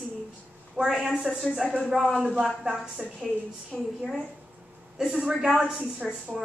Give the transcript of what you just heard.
Where our ancestors echoed raw on the black backs of caves. Can you hear it? This is where galaxies first formed.